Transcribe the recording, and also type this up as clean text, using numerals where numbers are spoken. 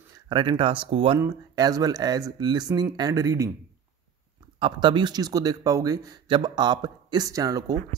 Writing task 1 as well as listening and reading. आप तभी उस चीज़ को देख पाओगे जब आप इस चैनल को।